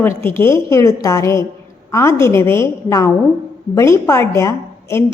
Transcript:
ಚಕ್ರವರ್ತಿಗೆ ಹೇಳುತ್ತಾರೆ. ಆ ದಿನವೇ ನಾವು ಬಳಿಪಾಡ್ಯ ಎಂದು.